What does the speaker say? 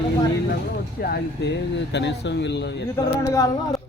నీళ్ళల్లో వచ్చి ఆగితే కనీసం వీళ్ళు ఎట్లా?